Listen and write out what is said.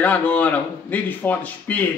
Agora, Need for Speed.